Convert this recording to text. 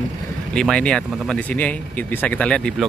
5 ini ya teman-teman. Di sini bisa kita lihat di blok.